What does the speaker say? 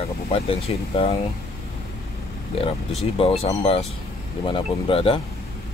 Kabupaten Sintang, daerah Putussibau, Sambas, dimanapun berada.